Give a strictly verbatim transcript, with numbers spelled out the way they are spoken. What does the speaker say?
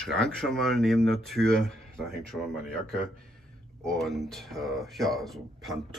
Schrank schon mal neben der Tür, da hängt schon mal meine Jacke und äh, ja, so Pantoffel.